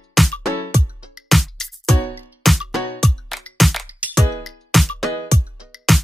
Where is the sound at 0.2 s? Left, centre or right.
Centre.